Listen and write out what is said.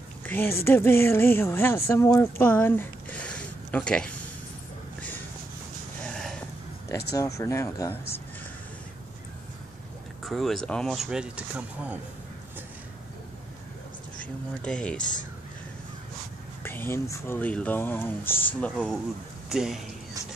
Christabelly will have some more fun. Okay. That's all for now, guys. The crew is almost ready to come home. Just a few more days. Painfully long, slow days.